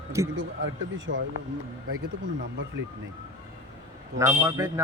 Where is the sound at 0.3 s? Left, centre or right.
Right.